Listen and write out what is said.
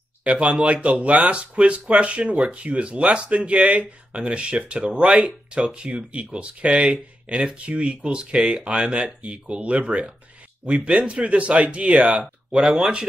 If I'm like the last quiz question where Q is less than K, I'm going to shift to the right till Q equals K, and if Q equals K, I'm at equilibrium. We've been through this idea. What I want you